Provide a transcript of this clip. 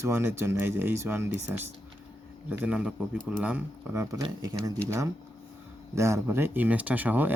ওয়ানের জন্য এই যে H1 research, এটার জন্য আমরা কপি করলাম, করার পরে এখানে দিলাম, দেওয়ার পরে ইমেজটা সহ।